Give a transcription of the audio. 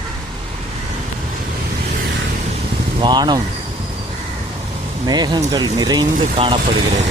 வானம் மேகங்கள் நிறைந்து காணப்படுகிறது.